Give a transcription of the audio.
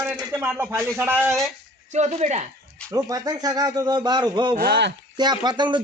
એટલે કેમ આટલો ફાલી સડાયો છે? શું હતું બેટા? હું પતંગ સગાવતો હતો બહાર ઉભો ઉભો. હા. ત્યાં પતંગ.